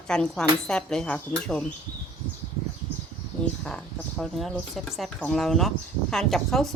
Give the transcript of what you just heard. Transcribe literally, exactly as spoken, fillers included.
กันความแซ่บเลยค่ะคุณผู้ชม นี่ค่ะกะเพราเนื้อรสแซ่บๆของเราเนาะทานกับข้าว